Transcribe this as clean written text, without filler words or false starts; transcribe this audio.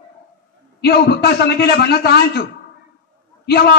यो उपभोक्ता समितिले भन्न चाहन्छु कि अब।